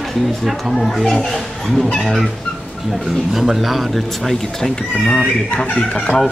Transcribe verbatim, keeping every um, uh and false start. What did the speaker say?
Käse, Camembert, Rührei, hier äh, Marmelade, zwei Getränke für nachher, Kaffee, Kakao.